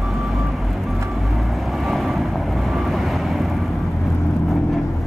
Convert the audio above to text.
(no speech)